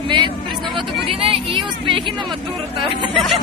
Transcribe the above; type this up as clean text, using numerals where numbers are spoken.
През новата година и успехи на матурата.